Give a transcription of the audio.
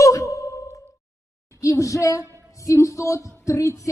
І вже 730.